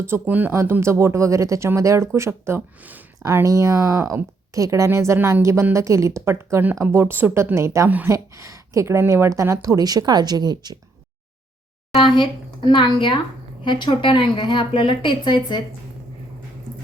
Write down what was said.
चुकून तुमचं बोट वगैरे त्याच्यामध्ये अडकू शकतं आणि खेकड्याने जर नांगी बंद केली तर पटकन बोट सुटत नाही, त्यामुळे खेकड्या निवडताना थोडीशी काळजी घ्यायची. आहेत नांग्या, ह्या छोट्या नांग्या, ह्या आपल्याला टेचायच्या आहेत.